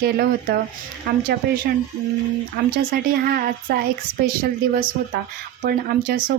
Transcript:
केलं होतं. आमच्या पेशंट आमच्यासाठी हा आजचा एक स्पेशल दिवस होता, पण आमच्यासोबत.